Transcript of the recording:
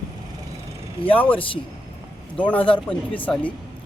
यावर्षी 2025 साली.